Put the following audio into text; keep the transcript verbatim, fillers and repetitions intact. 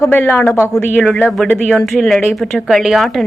பெல்லான பகுதியில் உள்ள விடுதியொன்றில் நடைபெற்ற களியாட்ட.